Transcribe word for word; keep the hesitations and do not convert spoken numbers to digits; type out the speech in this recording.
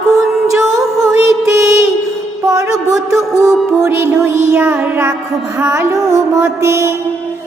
কুঞ্জ হইতে পর্বত উপরে লইয়া রাখো ভালো মতে।